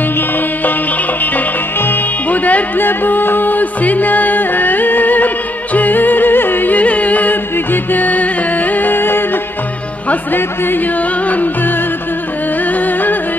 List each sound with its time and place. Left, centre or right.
2.2 s music: left
2.8 s music: left
6.8 s music: left
7.5 s music: left
10.3 s speech: left
11.2 s music: left
12.7 s music: left